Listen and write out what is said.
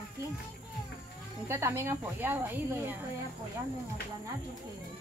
Aquí. Usted también apoyado ahí, doña. Sí, estoy apoyando en aplanar porque